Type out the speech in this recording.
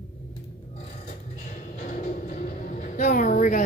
Don't worry, guys.